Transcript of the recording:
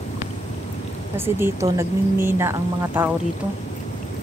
Kasi dito, nagmimina ang mga tao rito.